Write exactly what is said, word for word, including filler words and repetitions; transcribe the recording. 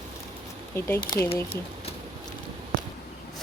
এটাই খেয়ে দেখি।